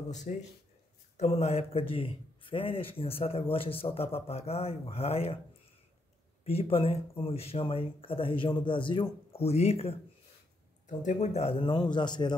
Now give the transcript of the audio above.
Vocês. Estamos na época de férias, criançada gosta de soltar papagaio, raia, pipa, né? Como chama aí cada região do Brasil, curica. Então tem cuidado, não usar cerol.